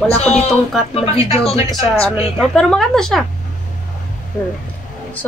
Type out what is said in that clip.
Wala ko ditong cut na video dito sa ano to. Pero maganda siya. So,